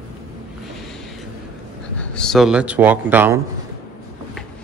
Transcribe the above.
So let's walk down.